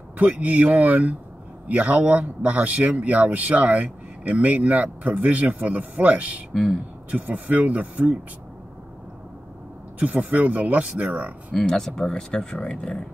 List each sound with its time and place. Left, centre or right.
0.2 s speech: right
6.5 s speech: centre
7.1 s speech: right
9.9 s speech: right
11.5 s speech: centre